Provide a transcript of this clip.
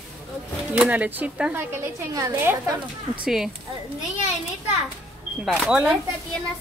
Y una lechita. Para que le echen al plátano. Sí. Niña Enita. Va, hola. Esta tiene.